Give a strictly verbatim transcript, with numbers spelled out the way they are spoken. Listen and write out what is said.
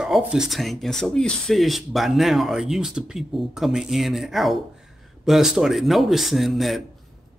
Office tank, and so these fish by now are used to people coming in and out. But I started noticing that.